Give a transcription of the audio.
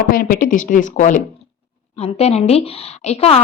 పైన పెట్టి దిష్టి తీసుకోవాలి. అంతేనండి. ఇక.